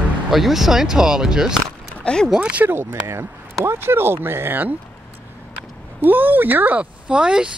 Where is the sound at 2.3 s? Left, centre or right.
Centre.